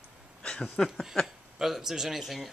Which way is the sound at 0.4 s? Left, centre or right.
Left.